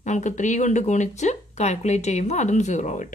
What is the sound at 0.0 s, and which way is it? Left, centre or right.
Speech, left.